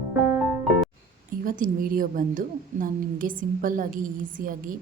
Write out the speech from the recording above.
ಇವತ್ತಿನ ವಿಡಿಯೋ ಬಂದು ನಾನು ನಿಮಗೆ ಸಿಂಪಲ್ಲಾಗಿ ಈಸಿಯಾಗಿ.